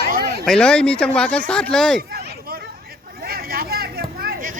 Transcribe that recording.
ไปเลยมีจังหวะก็ซัดเลย